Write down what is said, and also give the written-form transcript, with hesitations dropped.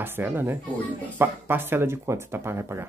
Parcela, né? Parcela de quanto você vai pagar?